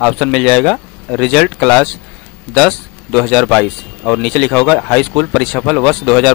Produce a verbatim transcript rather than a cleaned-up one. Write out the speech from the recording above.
Option मिल जाएगा result class दस दो हज़ार बाईस और नीचे लिखा होगा हाई स्कूल परीक्षाफल वर्ष दो हज़ार।